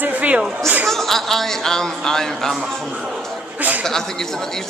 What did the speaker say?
It feel? Well, I'm humbled. I think you've done.